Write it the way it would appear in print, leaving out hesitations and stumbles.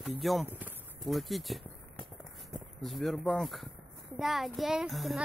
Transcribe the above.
Идем платить в Сбербанк. Да, денежки.